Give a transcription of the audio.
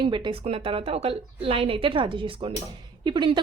పెట్టేసుకున్న తర్వాత ఒక లైన్ అయితే డ్రా చేసేసుకోండి. ఇప్పుడు ఇంత.